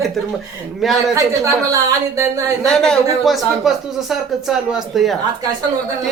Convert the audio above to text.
तर मग मी आणायचं खायच्या टायमाला आणि नाही. नाही नाही, उपास पिपास तुझं सारखं चालू असतं या. आज काय शनिवार धरला.